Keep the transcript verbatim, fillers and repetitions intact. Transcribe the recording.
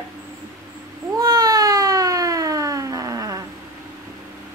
Wow.